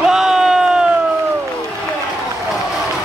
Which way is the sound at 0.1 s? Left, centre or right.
Centre.